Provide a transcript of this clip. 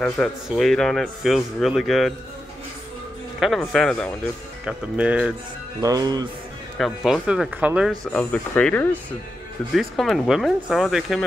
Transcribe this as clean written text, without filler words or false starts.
Has that suede on it, feels really good. Kind of a fan of that one, dude. Got the mids, lows. Got both of the colors of the Craterz. Did these come in women's? Oh, they came